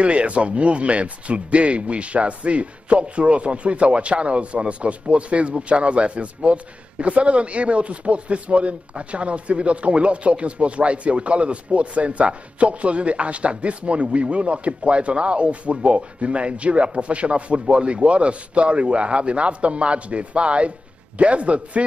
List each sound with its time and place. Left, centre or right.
0.0 s a man's voice: right